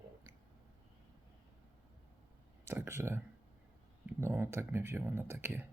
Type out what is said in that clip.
Także no tak mnie wzięło na takie.